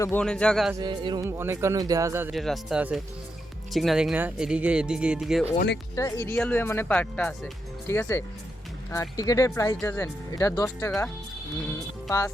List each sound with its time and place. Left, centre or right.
0.0 s speech: centre
0.7 s speech: centre
2.3 s speech: centre
5.5 s speech: left
6.0 s speech: centre